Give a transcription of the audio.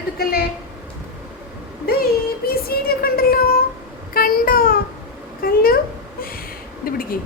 എടുക്കല്ലേ? ഇത് ABCD ഒക്കെ ഉണ്ടല്ലോ, കണ്ടോ? കല്ലു, ഇത് പിടിക്ക്.